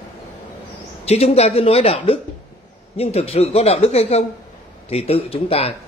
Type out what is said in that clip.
Chứ chúng ta cứ nói đạo đức, nhưng thực sự có đạo đức hay không thì tự chúng ta.